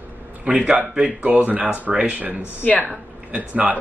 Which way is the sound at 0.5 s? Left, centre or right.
Right.